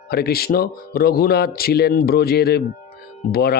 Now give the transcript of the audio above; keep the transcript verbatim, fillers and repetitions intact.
হরে কৃষ্ণ। রঘুনাথ ছিলেন ব্রজের বরা।